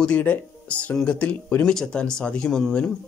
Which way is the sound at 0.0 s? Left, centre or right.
Centre.